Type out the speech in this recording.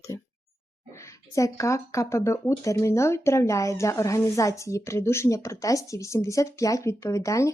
ЦК КПбУ терміново відправляє для організації придушення протестів 85 відповідальних.